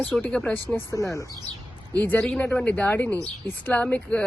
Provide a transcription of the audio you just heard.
సూటిగా ప్రశ్నిస్తున్నాను, ఈ జరిగినటువంటి దాడిని ఇస్లామిక్